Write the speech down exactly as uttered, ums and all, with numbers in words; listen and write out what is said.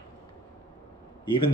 Even